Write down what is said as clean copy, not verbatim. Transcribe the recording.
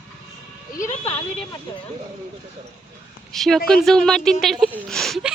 ಇರಪ್ಪ, ವಿಡಿಯೋ ಮಾಡ್ತೇವೆ. ಶಿವಕ್ಕನ್ ಝೂಮ್ ಮಾಡ್ತೀನಿ ತಡಿ.